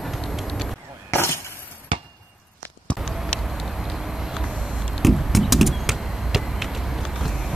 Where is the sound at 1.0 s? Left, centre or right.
Left.